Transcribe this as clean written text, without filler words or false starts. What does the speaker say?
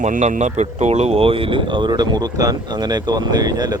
മണ്ണെണ്ണ, petrol, oil, അവരുടെ മുറുക്കാൻ അങ്ങനെയൊക്കെ വന്നു കഴിഞ്ഞാൽ.